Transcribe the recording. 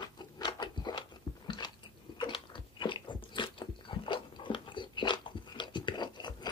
(no speech)